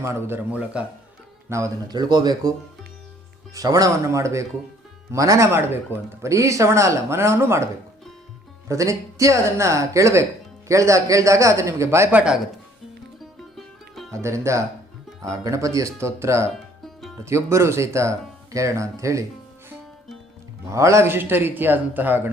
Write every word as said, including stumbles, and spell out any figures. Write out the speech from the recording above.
ಮಾಡುವುದರ ಮೂಲಕ ನಾವು ಅದನ್ನು ತಿಳ್ಕೋಬೇಕು, ಶ್ರವಣವನ್ನು ಮಾಡಬೇಕು, ಮನನ ಮಾಡಬೇಕು ಅಂತ. ಬರೀ ಶ್ರವಣ ಅಲ್ಲ, ಮನನವನ್ನು ಮಾಡಬೇಕು. ಪ್ರತಿನಿತ್ಯ ಅದನ್ನು ಕೇಳಬೇಕು. ಕೇಳಿದಾಗ ಕೇಳಿದಾಗ ಅದು ನಿಮಗೆ ಬಾಯ್ಪಾಠ ಆಗುತ್ತೆ. ಆದ್ದರಿಂದ ಆ ಗಣಪತಿಯ ಸ್ತೋತ್ರ ಪ್ರತಿಯೊಬ್ಬರೂ ಸಹಿತ ಕೇಳೋಣ ಅಂಥೇಳಿ ಬಹಳ ವಿಶಿಷ್ಟ ರೀತಿಯಾದಂತಹ ಗಣ.